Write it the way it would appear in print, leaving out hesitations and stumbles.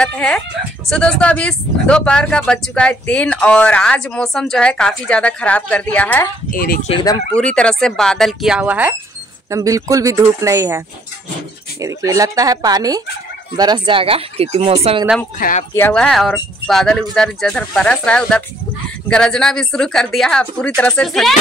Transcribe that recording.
है। सो दोस्तों अभी दोपहर का बज चुका है 3 और आज मौसम जो है काफ़ी ज़्यादा ख़राब कर दिया है। ये देखिए एकदम पूरी तरह से बादल किया हुआ है, एकदम बिल्कुल भी धूप नहीं है। ये देखिए लगता है पानी बरस जाएगा क्योंकि मौसम एकदम खराब किया हुआ है और बादल उधर जिधर बरस रहा है उधर गरजना भी शुरू कर दिया है। पूरी तरह से।